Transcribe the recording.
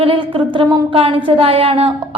കൃത്രിമം കാണിച്ചതായാണ്.